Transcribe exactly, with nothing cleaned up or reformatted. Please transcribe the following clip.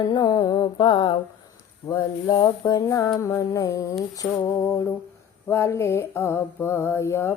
ભાવ, વલ્લભ નામ નહીં છોડું. વાલે અભય.